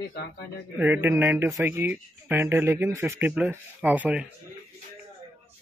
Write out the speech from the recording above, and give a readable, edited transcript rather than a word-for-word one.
1895 की पैंट है, लेकिन 50+ ऑफर है।